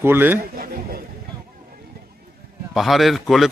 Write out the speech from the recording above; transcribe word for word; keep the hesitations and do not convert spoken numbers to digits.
কোলে, পাহাড়ের কোলে।